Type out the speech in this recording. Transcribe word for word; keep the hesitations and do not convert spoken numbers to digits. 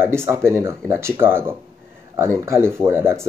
This happened, you know, in a Chicago and in California. That's